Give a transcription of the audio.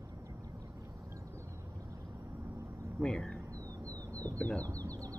Come here. Open up.